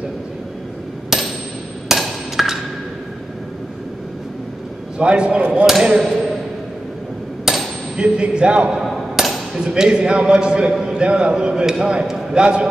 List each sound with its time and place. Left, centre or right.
1.1 s hammer: centre
4.9 s speech: centre
5.9 s a man's voice: centre
7.5 s hammer: centre
8.0 s speech: centre
8.7 s a sound: centre
9.6 s a man's voice: centre